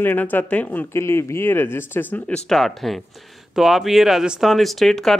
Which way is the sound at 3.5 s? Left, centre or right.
Centre.